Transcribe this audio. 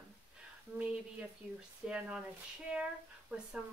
Maybe if you stand on a chair with some